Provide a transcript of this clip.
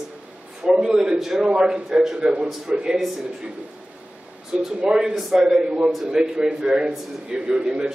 Formulate a general architecture that works for any symmetry group. So tomorrow you decide that you want to make your invariances, your image